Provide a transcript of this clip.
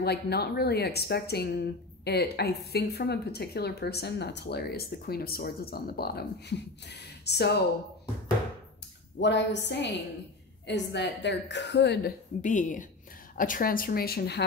Like not really expecting it, I think, from a particular person. That's hilarious. The Queen of Swords is on the bottom. So what I was saying is that there could be a transformation.